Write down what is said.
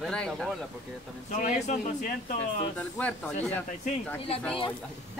30 bolas, porque también. Solo ahí son 265. ¿Y la mía?